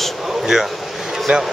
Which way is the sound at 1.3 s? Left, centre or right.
Right.